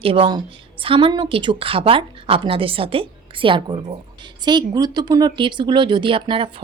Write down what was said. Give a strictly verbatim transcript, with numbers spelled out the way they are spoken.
এবং সামান্য কিছু খাবার আপনাদের সাথে শেয়ার করব। সেই গুরুত্বপূর্ণ টিপসগুলো যদি আপনারা।